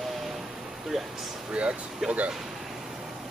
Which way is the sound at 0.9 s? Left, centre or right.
Centre.